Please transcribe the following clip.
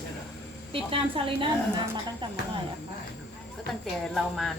ติดตามซาลีนาหนูนามาตั้งแต่เมื่อไหร่อะคะ ก็ตั้งแต่เรามา